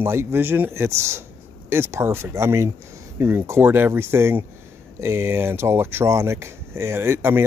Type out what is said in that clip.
Night vision, it's perfect. I mean, you can record everything, and it's all electronic. And I mean,